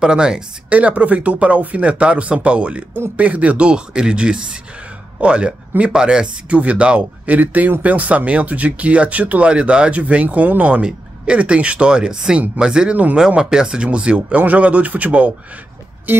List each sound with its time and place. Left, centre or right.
0.0 s speech: centre
0.7 s speech: right
9.5 s speech: right
10.8 s speech: right
12.9 s speech: right
13.3 s a man's voice: centre
16.1 s music: right